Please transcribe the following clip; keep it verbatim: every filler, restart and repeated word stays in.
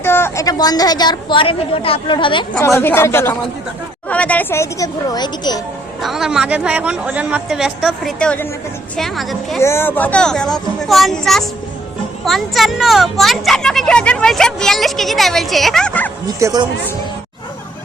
তো এটা বন্ধ হয়ে যাওয়ার পরে ভিডিওটা আপলোড হবে। চলো ভিতরে চলো। ভাবে দাঁড়িয়েছে, এইদিকে ঘুরো, এইদিকে। তো আমাদের মাজেদ ভাই এখন ওজন মাপতে ব্যস্ত, ফ্রিতে ওজন মেপে দিচ্ছে মাজেদকে। কত? পঞ্চাশ, পঞ্চান্ন, পঞ্চান্ন কেজি ওজন বলছে, বিয়াল্লিশ কেজি তাই বলছে। মিথ্যে করে বলছি।